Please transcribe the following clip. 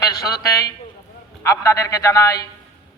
শুরুতেই আপনাদেরকে জানাই।